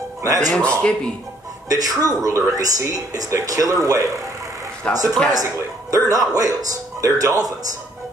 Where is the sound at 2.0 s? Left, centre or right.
Right.